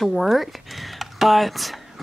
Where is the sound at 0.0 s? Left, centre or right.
Centre.